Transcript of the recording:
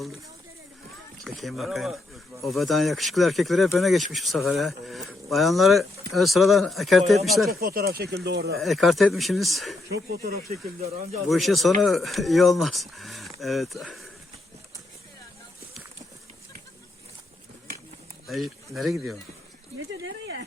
Çekeyim bakayım. O beden yakışıklı erkekleri hep öne geçmiş bu sefer ya. Bayanları ön sıradan ekarte etmişler. Çok fotoğraf çekildi orada. Ekarte etmişsiniz. Çok fotoğraf çekildiler. Anca Bu işin sonu iyi olmaz. Evet. Nereye gidiyor? Nece nereye?